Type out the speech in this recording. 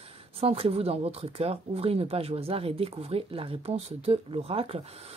Centrez-vous dans votre cœur, ouvrez une page au hasard et découvrez la réponse de l'oracle.